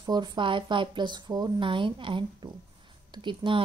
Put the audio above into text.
4 5, 5 plus 4 9 and 2, तो कितना?